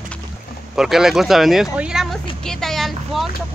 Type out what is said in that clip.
¿Por qué les gusta venir? Oí la musiquita allá al fondo.